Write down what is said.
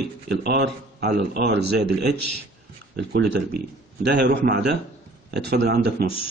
ال R على ال R زائد ال H الكل تربيع. ده هيروح مع ده، هيتفضل عندك نص.